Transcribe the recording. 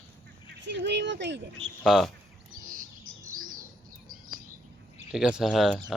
শিলগুড়ির মতোই। হ্যাঁ ঠিক আছে, হ্যাঁ।